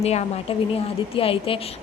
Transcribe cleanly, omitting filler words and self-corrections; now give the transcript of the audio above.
ఆ మాట విని ఆదిత్య అయితే.